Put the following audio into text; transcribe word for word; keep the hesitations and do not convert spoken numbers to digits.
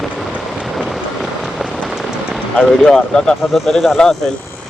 हा व्हिडिओ अर्धा तासाचा तरी झाला असेल.